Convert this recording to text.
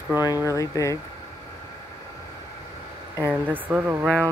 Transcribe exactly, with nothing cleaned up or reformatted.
Growing really big. And this little round